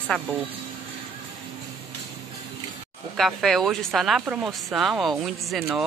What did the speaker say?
Sabor. O café hoje está na promoção, ó, 1,19.